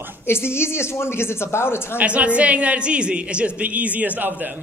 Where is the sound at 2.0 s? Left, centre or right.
Right.